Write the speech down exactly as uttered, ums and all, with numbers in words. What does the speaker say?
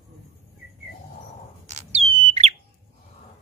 (no speech)